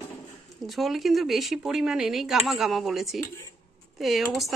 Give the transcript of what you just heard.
ঝোল কিন্তু বেশি পরিমাণে নেই, গামা গামা বলেছি। তো এই অবস্থা।